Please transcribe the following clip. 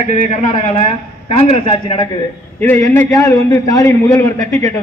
நடக்குது கர்நாடகால காங்கிரஸ் ஆட்சி நடக்குது. இதை என்னைக்காவது வந்து ஸ்டாலின் முதல்வர் தட்டி கேட்டது?